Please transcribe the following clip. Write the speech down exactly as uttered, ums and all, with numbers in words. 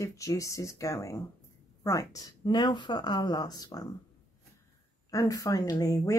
Juices going. Right, now for our last one. And finally, we